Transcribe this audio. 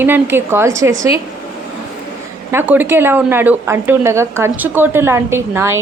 మీనన్కి call చేసి నా కొడుకు ఎలా ఉన్నాడు అంటుండగా కంచుకోటు లాంటి నా.